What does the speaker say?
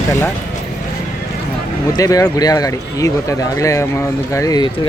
ಎಲ್ಲ ಮುದ್ದೇಬಿಹಾಳ ಗುಡಿಯಾಳ ಗಾಡಿ ಈಗ ಗೊತ್ತಾಗಿದೆ. ಆಗಲೇ ಒಂದು ಗಾಡಿ ಹೆಚ್ಚು.